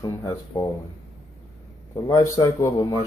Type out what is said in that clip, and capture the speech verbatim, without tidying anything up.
Has fallen. The life cycle of a mushroom.